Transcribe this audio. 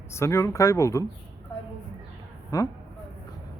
Sanıyorum kayboldun. Kayboldum. Ha? Kayboldum.